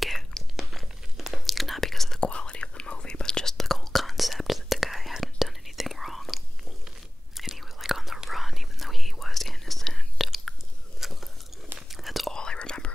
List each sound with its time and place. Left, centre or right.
0.6 s whispering: centre
2.1 s whispering: centre
11.0 s biting: centre
11.9 s whispering: centre
12.3 s whispering: centre